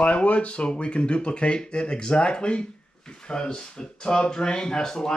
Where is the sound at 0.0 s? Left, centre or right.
Left.